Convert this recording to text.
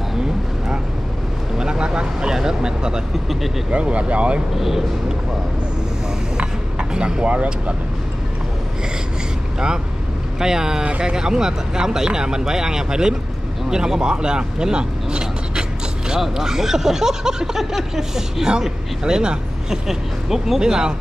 Đó. Mình phải lắc lắc lắc, bây giờ rớt mẹ cục thịt rồi. Rớt cục thịt rồi. Đặt qua rớt cục thịt. Đó. Cái ống tỉ nè mình phải ăn phải liếm chứ không có bỏ lên, liếm nè. Đó, đó, múc. Không, liếm nè. Múc múc. Biết nào?